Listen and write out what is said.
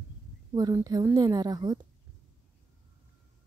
वरून ठेवून देणार आहोत.